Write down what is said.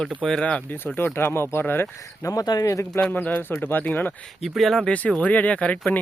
சொல்லிட்டு போயிடுறேன் அப்படின்னு சொல்லிட்டு ஒரு ட்ராமா போடுறாரு. நம்ம தலைவன் எதுக்கு பிளான் பண்ணுறாருன்னு சொல்லிட்டு பார்த்தீங்கன்னா, இப்படியெல்லாம் பேசி ஒரே அடியாக கரெக்ட் பண்ணி.